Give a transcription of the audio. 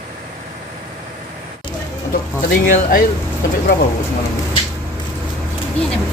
Untuk ketinggian air sampai berapa, Bu, semalam? Ini ada.